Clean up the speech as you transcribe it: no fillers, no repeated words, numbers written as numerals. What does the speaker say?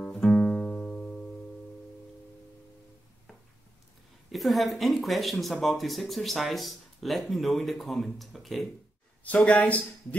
If you have any questions about this exercise, let me know in the comment, okay? So guys,